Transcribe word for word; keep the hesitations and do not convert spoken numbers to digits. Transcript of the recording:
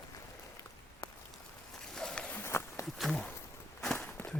I tu, tu.